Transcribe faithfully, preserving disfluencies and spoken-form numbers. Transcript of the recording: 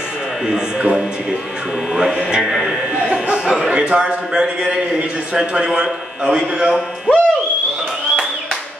Is going to get drunk. The guitarist can barely get it here. He just turned twenty-one a week ago. Woo!